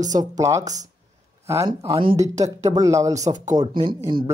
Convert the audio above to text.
Of plaques and undetectable levels of cotinine in